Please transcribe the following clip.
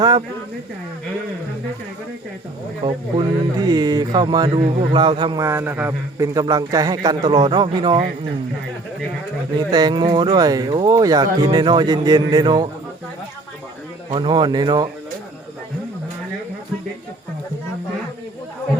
ครับ ขอบคุณที่เข้ามาดูพวกเราทำงานนะครับ เป็นกำลังใจให้กันตลอดเนาะพี่น้อง มีแตงโมด้วย โอ้อยากกินในเนาะเย็นๆในเนาะ ฮ้อนๆในเนาะ มาแล้วครับคุณเด็กกับต่อผมมา